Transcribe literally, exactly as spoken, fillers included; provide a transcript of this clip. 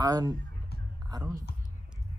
I, I don't.